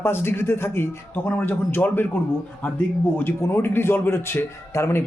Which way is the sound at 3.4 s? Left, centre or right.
Left.